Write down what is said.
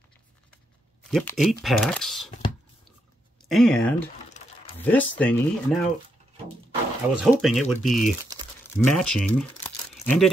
Yep, 8 packs. And this thingy, now, I was hoping it would be matching, and it